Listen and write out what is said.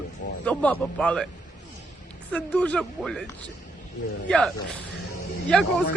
Дома попали. Це дуже боляче. Як вам